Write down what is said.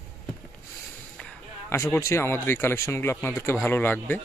আশা করছি আমাদের এই কালেকশনগুলো আপনাদেরকে ভালো লাগবে।